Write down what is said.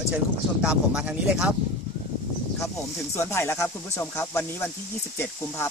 เชิญคุณผู้ชมตามผมมาทางนี้เลยครับ ครับผมถึงสวนไผ่แล้วครับคุณผู้ชมครับ วันนี้วันที่ 27 กุมภา